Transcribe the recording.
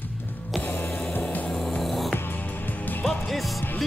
Wat is